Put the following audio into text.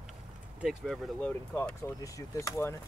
It takes forever to load and cock, so I'll just shoot this one.